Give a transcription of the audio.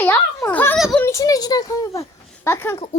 Yapma. Kanka bunun içine cidden kanka bak. Bak kanka.